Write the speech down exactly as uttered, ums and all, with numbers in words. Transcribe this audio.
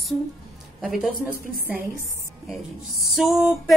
Lavei todos os meus pincéis. É, gente, super